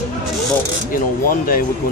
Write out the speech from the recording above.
But you know, one day we're going.